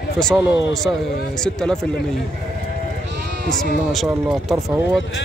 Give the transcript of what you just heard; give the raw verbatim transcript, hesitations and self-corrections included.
فصاله ستة آلاف الا مية. بسم الله ما شاء الله. الطرف اهوت.